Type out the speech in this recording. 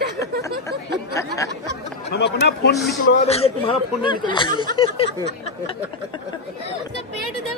हम अपना फोन निकलवा देंगे, तुम्हारा फोन नहीं निकलवाएंगे। पेट।